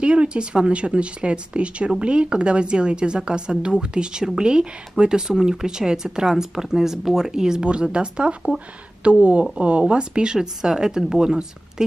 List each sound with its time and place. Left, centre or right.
0.0 s a woman's voice: right